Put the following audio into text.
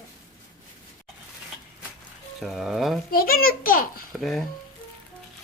자, 내가 넣게. 그래.